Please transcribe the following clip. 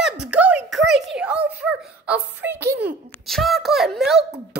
Going crazy over a freaking chocolate milk.